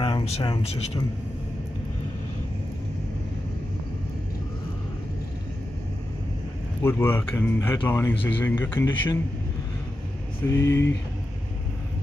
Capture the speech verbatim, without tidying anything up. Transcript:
Sound system. Woodwork and headlinings is in good condition. The